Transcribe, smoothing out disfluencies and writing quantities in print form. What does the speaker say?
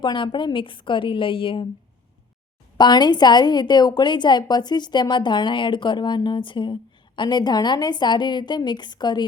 પણ આપણે મિક્સ કરી લઈએ. પાણી સારી રીતે ઉકળી જાય પછી જ તેમાં ધાણા એડ કરવાના છે અને ધાણાને સારી રીતે મિક્સ કરી.